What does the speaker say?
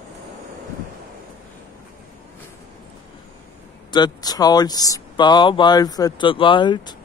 The Thai Spa over the road.